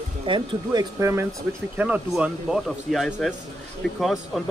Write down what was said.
And to do experiments which we cannot do on board of the ISS, because on